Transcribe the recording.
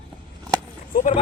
Super.